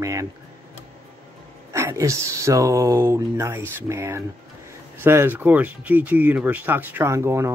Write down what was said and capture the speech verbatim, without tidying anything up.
Man. That is so nice, man. It says, of course, G two Universe Toxitron going on.